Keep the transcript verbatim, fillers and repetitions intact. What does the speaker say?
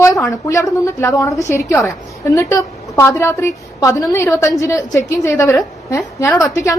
പോയതാണ്. പുള്ളി അവിടെ നിന്നിട്ടില്ല, അത് ഓണർക്ക് ശരിക്കും അറിയാം. എന്നിട്ട് പാതിരാത്രി പതിനൊന്ന് ഇരുപത്തഞ്ചിന് ചെക്ക് ഇൻ ചെയ്തവര്, ഏഹ് ഞാനവിടെ ഒറ്റയ്ക്കാണ്.